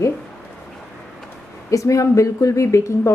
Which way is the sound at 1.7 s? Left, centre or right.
Left.